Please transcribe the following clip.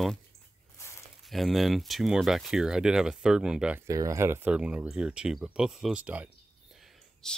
And then two more back here. I did have a third one back there. I had a third one over here too, but both of those died.